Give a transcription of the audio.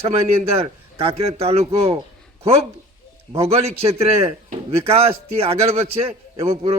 સમયની અંદર કાંકરેજ તાલુકો ખૂબ ભૌગોલિક ક્ષેત્રે વિકાસથી આગળ વધશે એવો પૂરો.